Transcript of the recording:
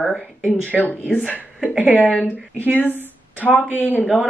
in Chili's and he's talking and going